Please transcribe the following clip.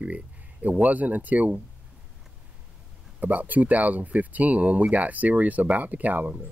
It wasn't until about 2015 when we got serious about the calendar.